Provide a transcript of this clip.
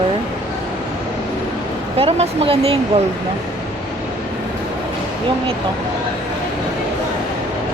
Pero mas maganda yung gold, no? Yung ito.